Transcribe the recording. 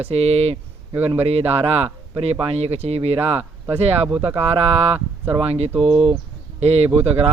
असे गगनभरी धारा परी पाणी एकची वीरा तसे या भूतकारा सर्वांगी तो. हे भूतग्रा.